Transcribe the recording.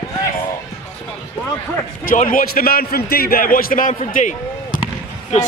John, watch the man from deep there. Watch the man from deep. Good.